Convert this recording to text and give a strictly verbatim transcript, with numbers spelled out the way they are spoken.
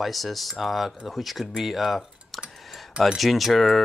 Spices, uh, which could be uh, uh, ginger.